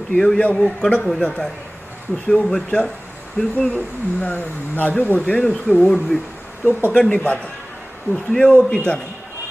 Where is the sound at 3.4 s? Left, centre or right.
Centre.